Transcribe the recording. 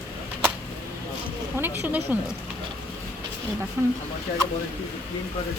অনেক সুন্দর সুন্দর। এই দেখেন।